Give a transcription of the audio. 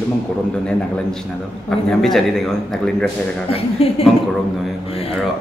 Eman gorom toh nai Nagaland nishina toh. Apni khan bi jani thakibo, Nagaland para sai thaka khan. Eman gorom nohoi, hoi. Aro.